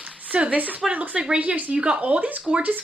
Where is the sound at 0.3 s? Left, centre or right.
Right.